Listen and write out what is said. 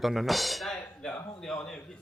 ตอนนั้นอะ ได้เหลือห้องเดียวเนี่ยพี่